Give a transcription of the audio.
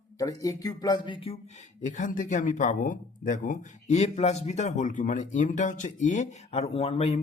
তাহলে a cube plus b cube, এখান থেকে আমি পাবো, দেখো, এ প্লাস বি তার হোল কিউব, মানে এমটা হচ্ছে এ আর ওয়ান বাই।